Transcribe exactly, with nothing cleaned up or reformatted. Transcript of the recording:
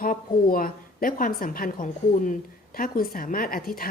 ครอบครัว และความสัมพันธ์ของคุณ ถ้าคุณสามารถอธิษฐาน